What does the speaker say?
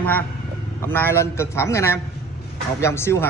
Ha. Hôm nay lên cực phẩm nha anh em, một dòng siêu.